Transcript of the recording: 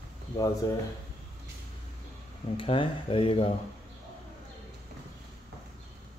Buzzer. Okay, there you go.